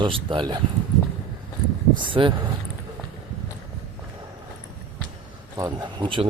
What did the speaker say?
Страждали. Все. Ладно, нічого.